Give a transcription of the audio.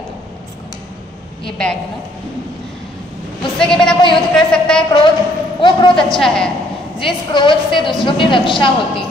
ये बैग ना, गुस्से के बिना कोई युद्ध कर सकता है? क्रोध, वो क्रोध अच्छा है जिस क्रोध से दूसरों की रक्षा होती।